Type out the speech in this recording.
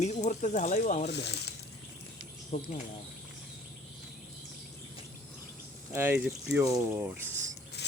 উপরতে যে হালাইবো আমার দেখাই। এই যে পিওর।